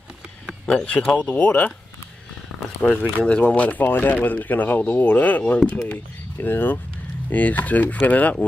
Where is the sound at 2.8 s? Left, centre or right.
Centre.